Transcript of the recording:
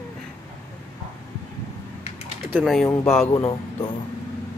Ito na yung bago, no? Ito.